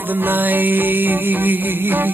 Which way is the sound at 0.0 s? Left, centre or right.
Right.